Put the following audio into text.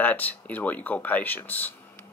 That is what you call patience.